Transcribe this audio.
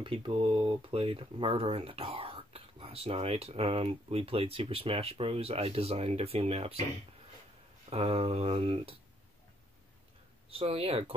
People played Murder in the Dark last night. We played Super Smash Bros. I designed a few maps, and so yeah,